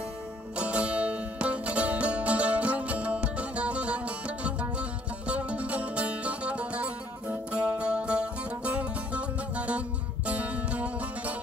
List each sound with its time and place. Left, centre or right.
0.6 s music: centre